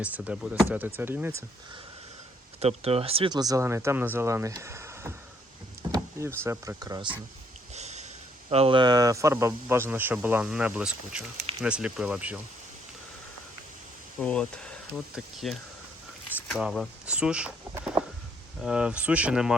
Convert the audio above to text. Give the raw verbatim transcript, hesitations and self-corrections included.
Місце, де буде стояти ця рійниця. Тобто світло-зелений, темно-зелений. І все прекрасно. Але фарба бажано, щоб була не блискуча, не сліпила бджіл. От, от такі справи. Суш. Е, В суші немає.